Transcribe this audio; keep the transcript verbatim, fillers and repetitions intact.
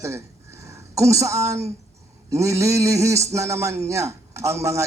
Kung saan nililihis na naman niya ang mga